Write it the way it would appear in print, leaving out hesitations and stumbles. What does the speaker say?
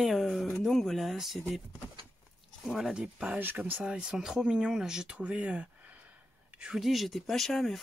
Et donc voilà, c'est des pages comme ça, ils sont trop mignons là, j'ai trouvé, je vous dis, j'étais pas chat, mais.